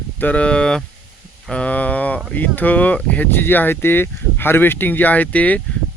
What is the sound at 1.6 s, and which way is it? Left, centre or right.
Speech, left.